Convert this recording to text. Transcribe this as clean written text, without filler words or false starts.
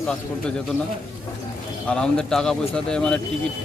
কাজ করতে যেত না। আর আমাদের টাকা পয়সাতে মানে টিকিট।